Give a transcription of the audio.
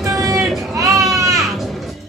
Ah!